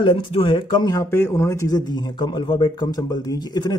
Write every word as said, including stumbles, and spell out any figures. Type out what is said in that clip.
Length जो है कम यहाँ पे उन्होंने चीजें दी हैं, कम अल्फाबेट कम सिंबल दी हैं, ये इतने।